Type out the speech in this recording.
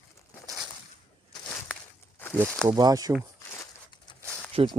Як побачив, чуть.